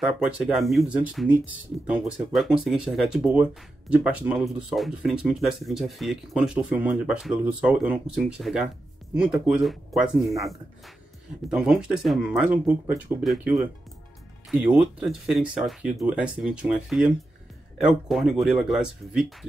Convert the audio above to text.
Tá? Pode chegar a 1200 nits, então você vai conseguir enxergar de boa debaixo de uma luz do sol. Diferentemente do S20 FE, que quando eu estou filmando debaixo da luz do sol, eu não consigo enxergar muita coisa, quase nada. Então vamos descer mais um pouco para descobrir aqui. E outra diferencial aqui do S21 FE é o Corning Gorilla Glass Victus.